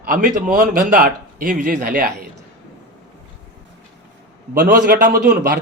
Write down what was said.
अमित मोहन घनदाट हे विजयी झाले आहेत. बनवस गटामधून.